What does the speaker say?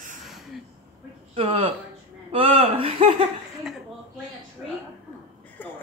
Capable of playing a tree?